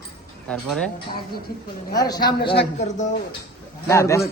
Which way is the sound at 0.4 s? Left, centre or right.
Centre.